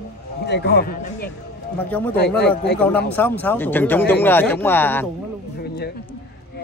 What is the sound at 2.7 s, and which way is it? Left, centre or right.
Speech, centre.